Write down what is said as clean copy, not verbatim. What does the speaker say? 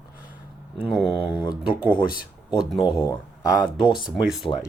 Ну, до когось одного, а до смысла.